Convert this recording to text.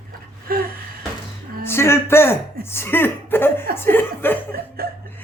실패! 실패! 실패!